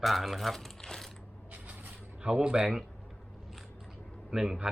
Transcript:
ต่างๆนะครับ power bank 1,000